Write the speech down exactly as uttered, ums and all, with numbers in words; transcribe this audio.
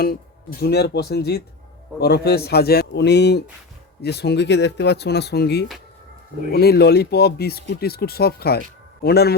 Junior Prosenjit ওরফে সাজেন, উনি যে সঙ্গীকে দেখতে পাচ্ছ, ওনার সঙ্গী, উনি ললিপপ, বিস্কুট টিস্কুট সব খায়। ওনার।